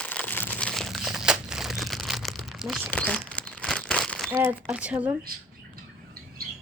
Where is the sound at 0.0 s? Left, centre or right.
Centre.